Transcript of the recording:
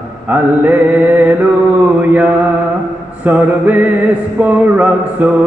Alleluia, सर्वेस्पोराक.